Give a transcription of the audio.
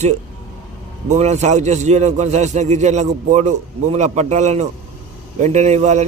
భూములను సాగు చేసి జీవనం కొనసాగిస్తున్న గిరిజనులకు పోడు భూముల పట్టాలను వెంటనే ఇవ్వాలని.